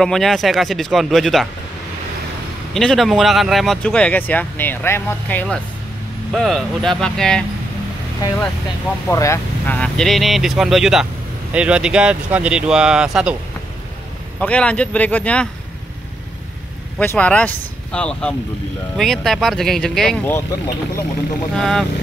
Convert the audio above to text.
Promonya saya kasih diskon 2 juta. Ini sudah menggunakan remote juga ya guys ya. Nih, remote keyless. Udah pakai keyless kayak kompor ya. Nah, jadi ini diskon 2 juta. Dari 23 diskon jadi 21. Oke, lanjut berikutnya. Wes waras. Alhamdulillah. Wingi tepar jengking-jengking. Mboten, mboten kula mboten tomat.